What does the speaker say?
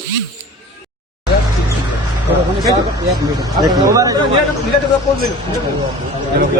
એક મિનિટ.